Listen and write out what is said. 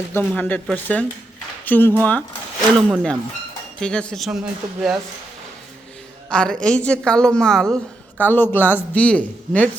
একদম 100% চুংহুয়া অ্যালুমিনিয়াম। ঠিক আছে সম্মানিত ভিউয়ার্স। আর এই যে কালো মাল, কালো গ্লাস দিয়ে নেট।